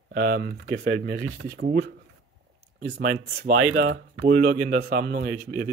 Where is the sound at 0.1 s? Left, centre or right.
Right.